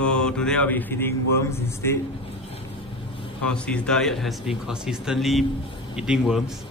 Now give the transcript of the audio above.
So today I'll be feeding worms instead, because his diet has been consistently eating worms.